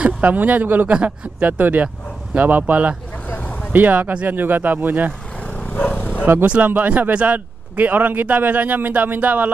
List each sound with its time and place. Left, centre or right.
0.0 s speech: right
0.9 s a man's voice: right
3.3 s vehicle: left
3.7 s a man's voice: right
5.9 s bow-wow: left
6.4 s a man's voice: right